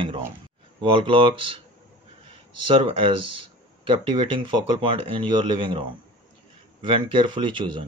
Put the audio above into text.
Room. Wall clocks serve as captivating focal point in your living room when carefully chosen.